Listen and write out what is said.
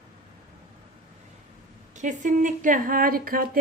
Kesinlikle harika.